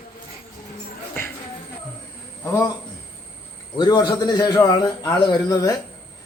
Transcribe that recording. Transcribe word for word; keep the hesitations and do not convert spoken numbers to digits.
അപ്പോൾ ഒരു വർഷത്തിന് ശേഷമാണ് ആള് വരുന്നത്.